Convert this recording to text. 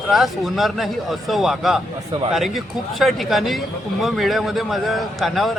त्रास होणार नाही असं वागा. असं वागा. कारण की खूपशा ठिकाणी कुंभमेळ्यामध्ये माझ्या कानावर.